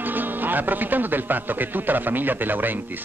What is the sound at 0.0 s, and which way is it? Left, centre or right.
A woman's voice, right.